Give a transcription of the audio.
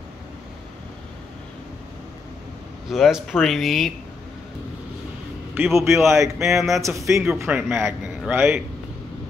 So that's pretty neat. People be like, man, that's a fingerprint magnet, right?